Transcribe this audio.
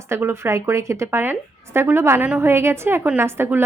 নাস্তাগুলো ফ্রাই করে খেতে পারেন। নাস্তাগুলো বানানো হয়ে গেছে। এখন নাস্তাগুলো